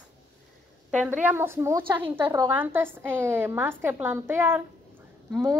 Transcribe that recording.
Tendríamos muchas interrogantes más que plantear.